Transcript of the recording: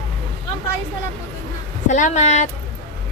Ma'am, paayos na lang po dun ha. Salamat!